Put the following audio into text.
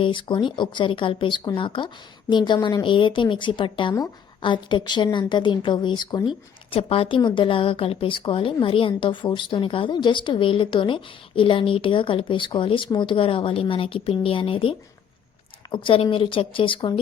వేసుకొని ఒకసారి కలిపేసుకున్నాక దీంట్లో మనం ఏదైతే మిక్సీ పట్టామో ఆ టెక్స్చర్ని అంతా దీంట్లో వేసుకొని చపాతీ ముద్దలాగా కలిపేసుకోవాలి. మరీ అంత ఫోర్స్తోనే కాదు, జస్ట్ వేళ్ళతోనే ఇలా నీట్గా కలిపేసుకోవాలి. స్మూత్గా రావాలి మనకి పిండి అనేది. ఒకసారి మీరు చెక్ చేసుకోండి.